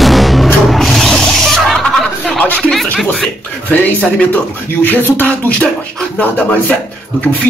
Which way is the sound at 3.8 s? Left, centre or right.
Left.